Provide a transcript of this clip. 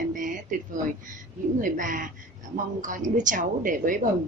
Em bé tuyệt vời, những người bà mong có những đứa cháu để bế bồng.